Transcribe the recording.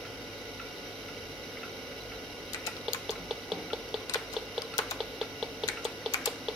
(no speech)